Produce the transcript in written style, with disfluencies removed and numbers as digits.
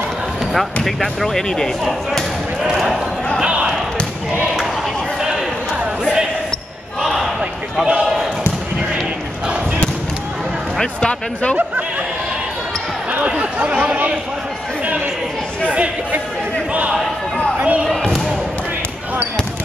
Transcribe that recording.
Now, take that throw any day. 9, 7, 6, 5, 4, 3, 2. Nice stop, Enzo.